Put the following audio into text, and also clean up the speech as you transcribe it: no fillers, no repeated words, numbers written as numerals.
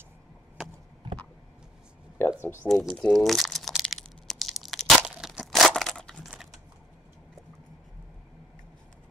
Got some sneaky teams.